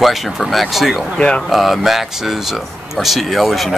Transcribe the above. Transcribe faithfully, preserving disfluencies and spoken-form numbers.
Question for Max Siegel. Yeah. Uh, Max is uh, our C E O, as you know.